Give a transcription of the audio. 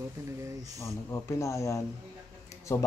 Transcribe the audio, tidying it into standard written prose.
Open na guys. Oh, nag-open na, ayan. So,